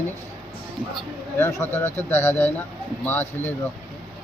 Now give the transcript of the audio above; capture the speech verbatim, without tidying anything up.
এরা সচরাচর দেখা যায় না, মা ছেলের রক্ত।